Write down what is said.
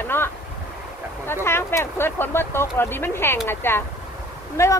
เนาะ ถ้าทางแฟรงก์เฟิร์ตฝนบ่ตกแล้วดินมันแห้งอะจ้ะ เลยบ่